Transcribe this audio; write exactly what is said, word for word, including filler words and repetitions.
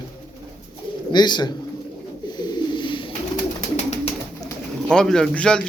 Neyse. Abiler güzel.